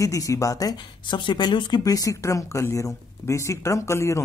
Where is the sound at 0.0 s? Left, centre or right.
Left.